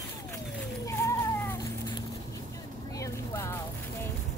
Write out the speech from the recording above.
He's doing really well. Thank you.